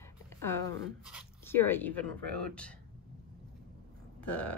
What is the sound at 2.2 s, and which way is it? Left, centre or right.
Speech, right.